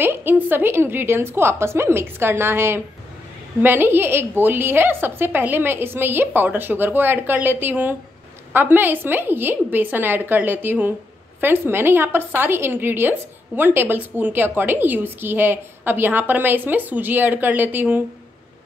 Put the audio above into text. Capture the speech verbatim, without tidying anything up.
इन सभी इंग्रेडिएंट्स को आपस में मिक्स करना है। मैंने ये एक बोल ली है। सबसे पहले मैं इसमें ये पाउडर शुगर को ऐड कर लेती हूँ। अब मैं इसमें ये बेसन ऐड कर लेती हूँ। फ्रेंड्स, मैंने यहाँ पर सारी ingredients one table spoon के अकॉर्डिंग यूज़ की है। अब यहाँ पर मैं इसमें सूजी ऐड कर लेती हूँ।